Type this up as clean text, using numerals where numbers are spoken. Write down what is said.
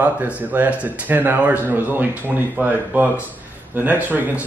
Bought this, it lasted 10 hours and it was only 25 bucks. The next fragrance